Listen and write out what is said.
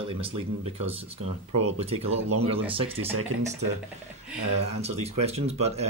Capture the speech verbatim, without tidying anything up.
Misleading because it's gonna probably take a little longer than sixty seconds to uh, answer these questions, but uh,